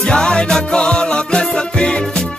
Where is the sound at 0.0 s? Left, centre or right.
Centre.